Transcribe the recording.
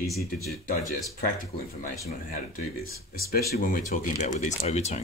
Easy to digest practical information on how to do this, especially when we're talking about with these overtone.